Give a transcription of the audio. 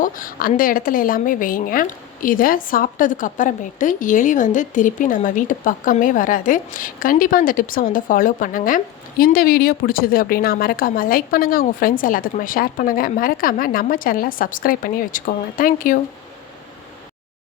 அந்த இடத்துல எல்லாமே வைங்க. இதை சாப்பிட்டதுக்கு அப்புறமேட்டு எலி வந்து திருப்பி நம்ம வீட்டு பக்கமே வராது. கண்டிப்பாக அந்த டிப்ஸை வந்து ஃபாலோ பண்ணுங்கள். இந்த வீடியோ பிடிச்சது அப்படின்னா மறக்காமல் லைக் பண்ணுங்கள். உங்கள் ஃப்ரெண்ட்ஸ் எல்லாத்துக்குமே ஷேர் பண்ணுங்கள். மறக்காமல் நம்ம சேனலை சப்ஸ்கிரைப் பண்ணி வச்சுக்கோங்க. Thank you.